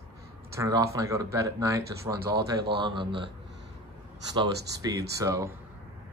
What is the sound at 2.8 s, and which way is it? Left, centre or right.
Speech, centre.